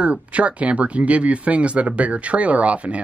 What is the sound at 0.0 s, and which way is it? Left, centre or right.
Speech, right.